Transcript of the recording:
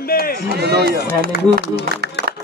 Hallelujah.